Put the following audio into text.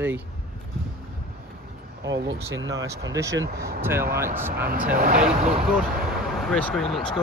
All looks in nice condition. Tail lights and tailgate look good. Rear screen looks good.